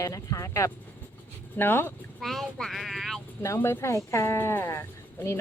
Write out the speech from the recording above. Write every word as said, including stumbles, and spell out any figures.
นะคะกับ น้อง บ๊ายบาย น้องใบไผ่ค่ะ วันนี้